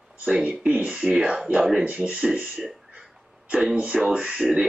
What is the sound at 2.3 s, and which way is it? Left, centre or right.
Speech, right.